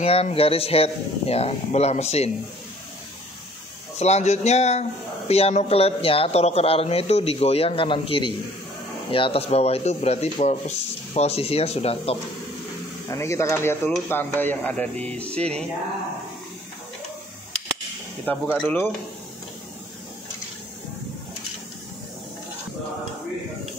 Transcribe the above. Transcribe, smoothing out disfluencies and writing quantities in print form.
Dengan garis head ya, belah mesin. Selanjutnya piano klepnya atau rocker armnya itu digoyang kanan kiri. Ya, atas bawah itu berarti posisinya sudah top. Nah, ini kita akan lihat dulu tanda yang ada di sini. Kita buka dulu.